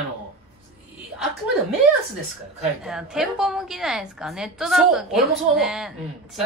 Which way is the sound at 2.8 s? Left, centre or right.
Centre.